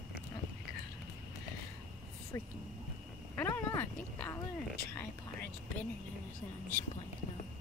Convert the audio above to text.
Oh my god. Freaking. I don't know. I think the other tripod is better than this one. I'm just playing. No.